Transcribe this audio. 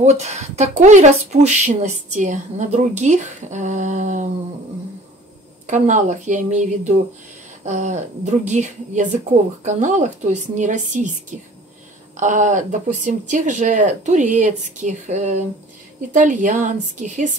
Вот такой распущенности на других каналах, я имею в виду других языковых каналах, то есть не российских, а, допустим, тех же турецких, итальянских,